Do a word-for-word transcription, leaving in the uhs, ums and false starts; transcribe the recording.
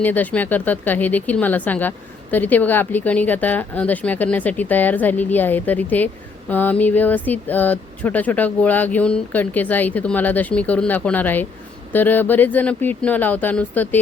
दशम्या करतात का हे देखील मला सांगा. तर इथे बघा, आपली कणिक आता दशम्या करण्यासाठी तयार झालेली आहे. तर इथे मी व्यवस्थित छोटा छोटा गोळा घेऊन कणकेचा इथे तुम्हाला दशमी करून दाखवणार आहे. तर बरेच जण पीठ न लावता नुसतं ते.